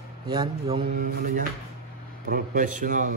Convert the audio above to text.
Yan, yung ano niya, professional.